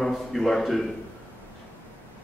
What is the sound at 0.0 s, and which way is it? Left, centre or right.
Speech, centre.